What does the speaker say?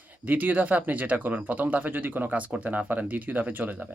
দ্বিতীয় ধাপে আপনি যেটা করবেন, প্রথম ধাপে যদি কোনো কাজ করতে না পারেন, দ্বিতীয় ধাপে চলে যাবেন।